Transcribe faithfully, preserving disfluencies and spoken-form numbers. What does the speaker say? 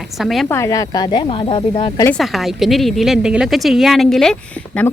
സമയം പാഴാക്കാതെ മാതാപിതാക്കളെ സഹായിക്കുന്ന രീതിയിൽ എന്തെങ്കിലുമൊക്കെ ചെയ്യുകയാണെങ്കിൽ നമുക്ക്.